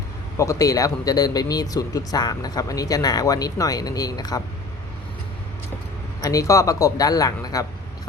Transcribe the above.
ปกติแล้วผมจะเดินใบมีด 0.3 นะครับ อันนี้จะหนากว่านิดหน่อยนั่นเองนะครับ อันนี้ก็ประกบด้านหลังนะครับ